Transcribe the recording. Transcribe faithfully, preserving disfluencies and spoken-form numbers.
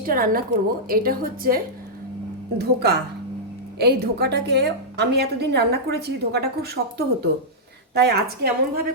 রান্না করব, এটা হচ্ছে ধোকা। এই ধোকাটাকে আমি এতদিন রান্না করেছি, ধোকাটা খুব শক্ত হতো, তাই আজকে এমনভাবে।